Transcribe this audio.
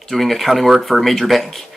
doing accounting work for a major bank.